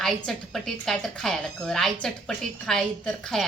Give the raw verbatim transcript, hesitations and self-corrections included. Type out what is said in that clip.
आई चटपटीत काय तर खायला कर, आई चटपटीत खाय तर खायला.